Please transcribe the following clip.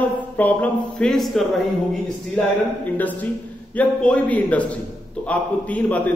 Problem face कर रही होगी steel iron industry या कोई भी इंडस्ट्री, तो आपको तीन बातें।